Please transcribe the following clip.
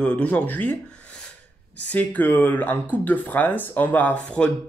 D'aujourd'hui, c'est que en Coupe de France, on va affronter.